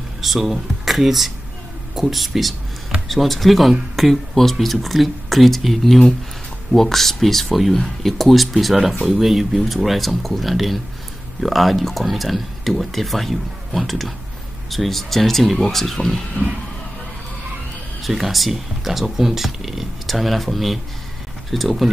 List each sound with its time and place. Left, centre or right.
0.2 s speech: centre
18.0 s speech: centre